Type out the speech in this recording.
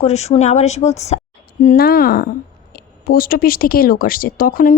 করে শুনে আবার এসে বলছে না, পোস্ট অফিস থেকেই লোক আসছে। তখন আমি